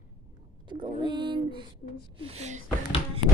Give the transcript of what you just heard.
To go in.